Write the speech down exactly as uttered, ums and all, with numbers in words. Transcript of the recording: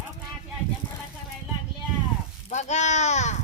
अशा अशा मला करायला लागल्या. बघा.